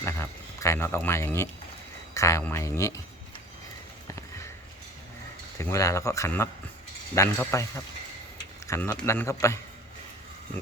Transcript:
นะครับคลายน็อตออกมาอย่างนี้ คลายออกมาอย่างนี้ ถึงเวลาเราก็ขันน็อตดันเข้าไปครับ ขันน็อตดันเข้าไป